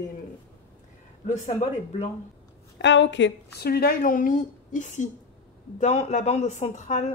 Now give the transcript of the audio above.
Le symbole est blanc. Ah ok, celui-là ils l'ont mis ici, dans la bande centrale.